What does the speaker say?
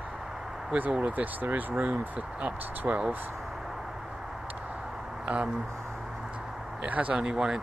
With all of this, there is room for up to 12. It has only one.